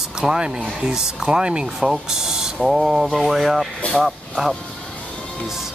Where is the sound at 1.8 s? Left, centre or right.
Centre.